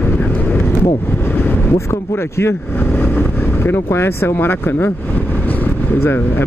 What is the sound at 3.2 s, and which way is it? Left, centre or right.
Speech, left.